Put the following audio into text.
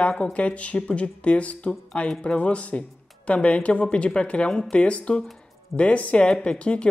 Qualquer tipo de texto aí para você. Também aqui eu vou pedir para criar um texto desse app aqui que